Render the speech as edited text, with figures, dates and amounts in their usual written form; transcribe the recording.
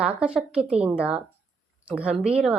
ಚಾಕಚಕ್ಯತೆಯಿಂದ ಗಂಭೀರವಾದ.